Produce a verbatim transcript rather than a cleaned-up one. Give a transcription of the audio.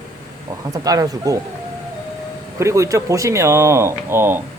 어, 항상 깔아주고, 그리고 이쪽 보시면 어,